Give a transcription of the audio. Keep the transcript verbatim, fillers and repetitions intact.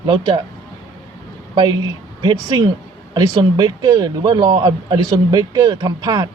เราจะ ไป pressing อลิสันเบเกอร์หรือว่ารออลิสันเบเกอร์ทำพลาด